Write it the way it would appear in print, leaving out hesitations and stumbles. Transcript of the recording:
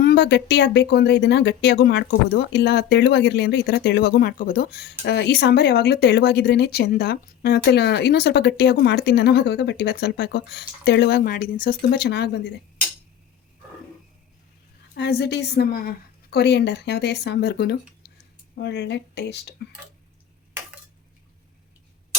ತುಂಬ ಗಟ್ಟಿಯಾಗಬೇಕು ಅಂದರೆ ಇದನ್ನು ಗಟ್ಟಿಯಾಗೂ ಮಾಡ್ಕೋಬೋದು, ಇಲ್ಲ ತೆಳುವಾಗಿರಲಿ ಅಂದರೆ ಈ ಥರ ತೆಳುವಾಗೂ ಮಾಡ್ಕೋಬೋದು. ಈ ಸಾಂಬಾರು ಯಾವಾಗಲೂ ತೆಳುವಾಗಿದ್ರೇ ಚೆಂದ. ಇನ್ನೂ ಸ್ವಲ್ಪ ಗಟ್ಟಿಯಾಗೂ ಮಾಡ್ತೀನಿ ನಾನು ಅವಾಗವಾಗ, ಬಟ್ ಇವತ್ತು ಸ್ವಲ್ಪ ಯಾಕೋ ತೆಳುವಾಗಿ ಮಾಡಿದ್ದೀನಿ. ಸೊ ತುಂಬ ಚೆನ್ನಾಗಿ ಬಂದಿದೆ. As it is ನಮ್ಮ ಕೊರಿಯಂಡರ್ ಯಾವುದೇ ಸಾಂಬಾರ್ಗೂ ಒಳ್ಳೆ ಟೇಸ್ಟ್.